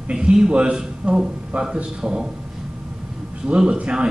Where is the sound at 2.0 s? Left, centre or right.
Centre.